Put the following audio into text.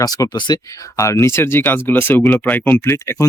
কাজ করতেছে। আর নিচের যে কাজগুলো আছে ওগুলো প্রায় কমপ্লিট। এখন।